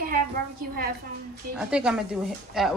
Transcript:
Half barbecue, half I think I'm gonna do.